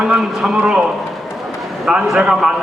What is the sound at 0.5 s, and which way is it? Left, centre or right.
Speech, centre.